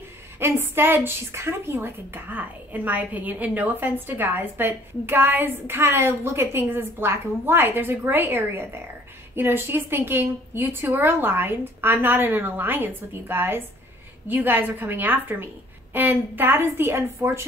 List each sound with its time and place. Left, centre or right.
0.4 s a woman's voice: right